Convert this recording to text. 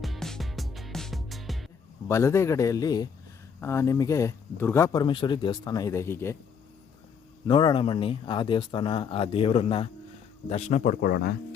ಬಲದೆಗಡೆಯಲ್ಲಿ ನಿಮಗೆ ದುರ್ಗಾ ಪರಮೇಶ್ವರಿ ದೇವಸ್ಥಾನ ಇದೆ. ಹೀಗೆ ನೋಡೋಣ ಬನ್ನಿ, ಆ ದೇವಸ್ಥಾನ, ಆ ದೇವರನ್ನು ದರ್ಶನ ಪಡ್ಕೊಳ್ಳೋಣ.